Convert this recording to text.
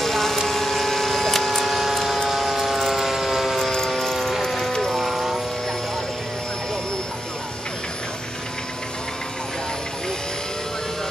要整住哦，这样的话，还是我们用草地好了。好的。